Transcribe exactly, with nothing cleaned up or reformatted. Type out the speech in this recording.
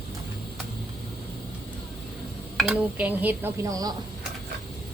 เมนูแกงเห็ดเนาะพี่น้องเนาะ